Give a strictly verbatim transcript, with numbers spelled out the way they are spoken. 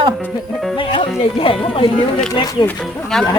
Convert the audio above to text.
ไม่เอาแย่ๆเข้าไปนิ้วเล็กๆอยู่ งับ